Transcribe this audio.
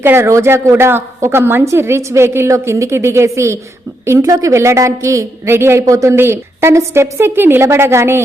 ఇక్కడ రోజా కూడా ఒక మంచి రిచ్ వెహికల్లో కిందికి దిగేసి ఇంట్లోకి వెళ్ళడానికి రెడీ అయిపోతుంది. తను స్టెప్స్ ఎక్కి నిలబడగానే.